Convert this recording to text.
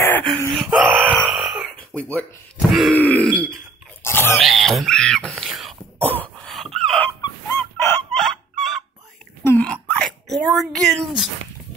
Wait, what? My organs!